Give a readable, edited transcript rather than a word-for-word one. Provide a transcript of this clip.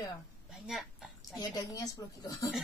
Banyak. Ya, dagingnya 10 kilo.